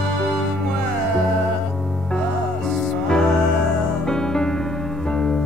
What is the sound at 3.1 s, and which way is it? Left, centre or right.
Music, centre.